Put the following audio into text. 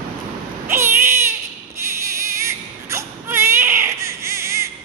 (no speech)